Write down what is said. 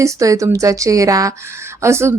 दिसतोय तुमचा चेहरा असं.